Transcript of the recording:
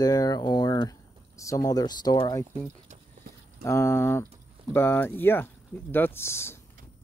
There or some other store, I think. But yeah, that's.